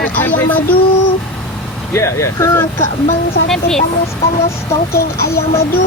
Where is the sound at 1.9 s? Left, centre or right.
Left.